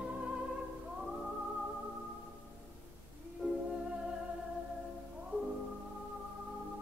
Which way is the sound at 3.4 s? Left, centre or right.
Centre.